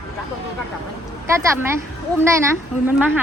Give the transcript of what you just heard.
กล้าจับไหมอุ้มได้นะอุ๊ยมันมาหา